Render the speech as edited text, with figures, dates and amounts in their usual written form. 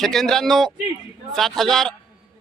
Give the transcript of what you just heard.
शेतकरी मित्रांनो, 7000.